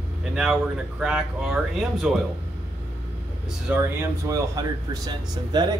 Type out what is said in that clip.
And now we're gonna crack our AMSOIL. This is our AMSOIL 100% synthetic.